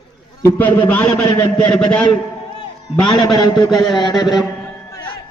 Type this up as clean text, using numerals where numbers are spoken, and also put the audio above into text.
இப்பொழுது பாலமரம் இருப்பதால் பாலமரம் தூக்க நடைபெறும்.